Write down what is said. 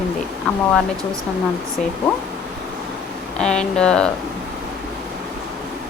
అమ్మవారిని చూసినంతసేపు. అండ్.